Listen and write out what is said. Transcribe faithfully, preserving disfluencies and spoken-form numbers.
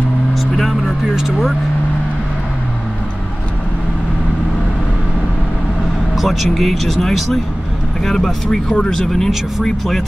Speedometer appears to work. Clutch engages nicely. I got about three quarters of an inch of free play at